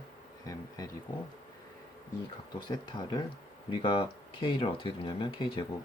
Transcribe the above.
ml이고 이 각도 세타를 우리가 k를 어떻게 두냐면 k제곱.